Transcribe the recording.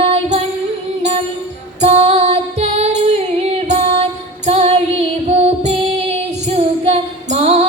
വണ്ണം കാത്തരുൾവാൻ കഴിവു പേശുക.